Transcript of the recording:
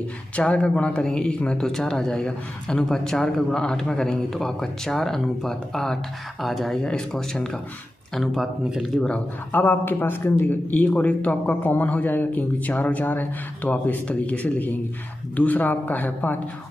4 का गुणा करेंगे 1 में तो 4 आ जाएगा, अनुपात 4 का गुणा 8 में करेंगे तो आपका 4:8 आ जाएगा। इस क्वेश्चन का अनुपात निकल के बराबर। अब आपके पास क्या देखिए 1 और 1 तो आपका कॉमन हो जाएगा क्योंकि 4 और 4 है, तो आप इस तरीके से लिखेंगे। दूसरा आपका है 5।